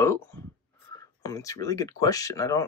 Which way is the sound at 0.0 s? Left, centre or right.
Centre.